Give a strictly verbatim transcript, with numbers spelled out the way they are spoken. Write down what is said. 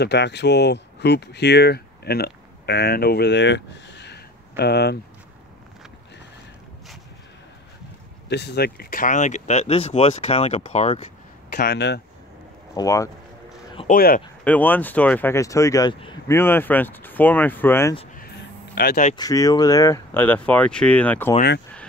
The basketball hoop here and and over there. Um, this is like kind of like that. This was kind of like a park, kind of a walk. Oh yeah, and one story, if I could tell you guys, me and my friends, four of my friends, at that tree over there, like that far tree in that corner.